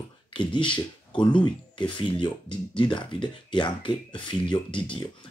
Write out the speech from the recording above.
che dice: colui che è figlio di Davide è anche figlio di Dio.